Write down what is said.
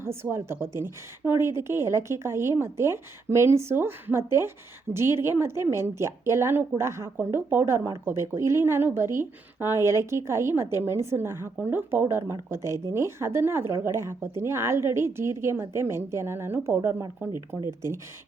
ಹಸು ಹಾಲು ತೊಗೋತೀನಿ. ನೋಡಿ, ಇದಕ್ಕೆ ಏಲಕ್ಕಿಕಾಯಿ ಮತ್ತು ಮೆಣಸು ಮತ್ತು ಜೀರಿಗೆ ಮತ್ತು ಮೆಂತ್ಯ ಎಲ್ಲನೂ ಕೂಡ ಹಾಕ್ಕೊಂಡು ಪೌಡರ್ ಮಾಡ್ಕೋಬೇಕು. ಇಲ್ಲಿ ನಾನು ಬರೀ ಏಲಕ್ಕಿಕಾಯಿ ಮತ್ತು ಮೆಣಸನ್ನು ಹಾಕ್ಕೊಂಡು ಪೌಡರ್ ಮಾಡ್ಕೋತಾ ಇದ್ದೀನಿ. ಅದನ್ನು ಅದರೊಳಗಡೆ ಹಾಕೋತೀನಿ. ಆಲ್ರೆಡಿ ಜೀರಿಗೆ ಮತ್ತು ಮೆಂತ್ಯನ ನಾನು ಪೌಡರ್ ಮಾಡ್ಕೊಂಡು ಇಟ್ಕೊಂಡಿರ್ತೀನಿ.